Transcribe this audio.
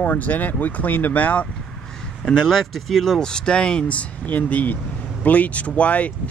Horns in it. We cleaned them out, and they left a few little stains in the bleached white.